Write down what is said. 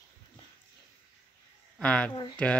Ada.